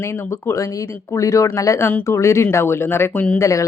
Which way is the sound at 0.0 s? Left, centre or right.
Left.